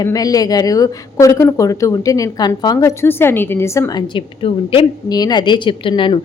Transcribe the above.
MLA గారు కొడుకును కొడుతూ ఉంటే నేను కన్ఫామ్గా చూశాను, ఇది నిజం అని చెప్తూ ఉంటే నేను అదే చెప్తున్నాను.